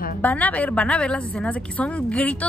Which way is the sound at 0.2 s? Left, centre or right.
Centre.